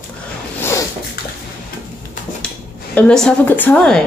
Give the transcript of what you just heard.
And let's have a good time.